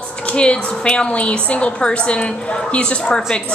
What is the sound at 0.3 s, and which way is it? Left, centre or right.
A woman's voice, left.